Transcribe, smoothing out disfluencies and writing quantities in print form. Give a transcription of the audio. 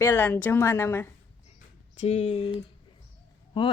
પહેલાના જમાનામાં જી.